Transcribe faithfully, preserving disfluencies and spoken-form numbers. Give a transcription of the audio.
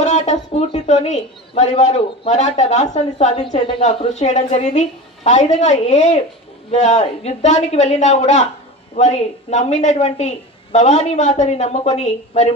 పోరాట స్ఫూర్తితోని మరి వారు మరాఠా రాష్ట్రాన్ని సాధించే విధంగా కృషి చేయడం జరిగింది. ఆ విధంగా ఏ యుద్ధానికి వెళ్ళినా కూడా మరి నమ్మినటువంటి భవానీ మాతని నమ్ముకొని మరి.